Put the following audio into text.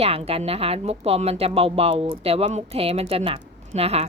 อย่างกันนะคะ มุกปลอมมันจะเบาๆ แต่ว่ามุกแท้มันจะหนักนะคะ